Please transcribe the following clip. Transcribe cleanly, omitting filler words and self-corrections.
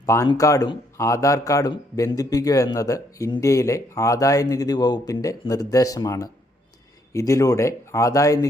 Pan കാർഡും ആധാർ കാർഡും ബന്ധിപ്പിക്കുക എന്നത് ഇന്ത്യയിലെ ആദായനികുതി വകുപ്പിന്റെ നിർദ്ദേശമാണ്. ഇതിലൂടെ ആദായനികുതി.